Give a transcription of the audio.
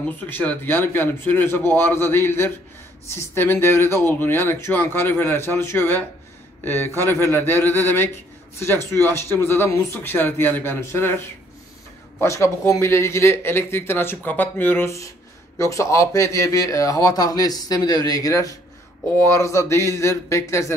Musluk işareti yanıp yanıp sönüyorsa bu arıza değildir. Sistemin devrede olduğunu, yani şu an kaloriferler çalışıyor ve kaloriferler devrede demek. Sıcak suyu açtığımızda da musluk işareti yanıp yanıp söner. Başka bu kombiyle ilgili elektrikten açıp kapatmıyoruz. Yoksa AP diye bir hava tahliye sistemi devreye girer. O arıza değildir. Beklerseniz.